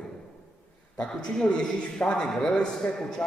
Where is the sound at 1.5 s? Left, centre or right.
Left.